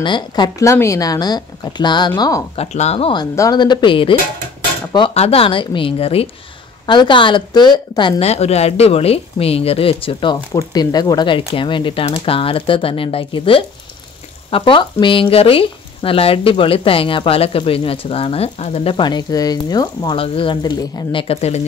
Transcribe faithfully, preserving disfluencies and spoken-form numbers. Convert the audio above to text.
കട്ട്ള മീനാണ്. കട്ട്ലാന്നോ കട്ട്ലാന്നോ എന്താണ് ഇതിന്റെ പേര്. അപ്പോൾ അതാണ് മീൻകറി. അത് കാലത്ത് തന്നെ ഒരു അടിപൊളി മീൻകറി വെച്ചു കേട്ടോ. പുട്ടിന്റെ കൂടെ കഴിക്കാൻ വേണ്ടിയിട്ടാണ് കാലത്ത് തന്നെ ഉണ്ടാക്കിയത്. അപ്പോൾ മീൻകറി നല്ല അടിപൊളി തേങ്ങാപ്പാലൊക്കെ പിഴിഞ്ഞ് വെച്ചതാണ്. അതിന്റെ പണിയൊക്കെ കഴിഞ്ഞു. മുളക് കണ്ടില്ലേ, എണ്ണയൊക്കെ തെളിഞ്ഞ്.